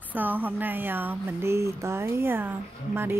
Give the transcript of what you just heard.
So hôm nay mình đi tới Mardi.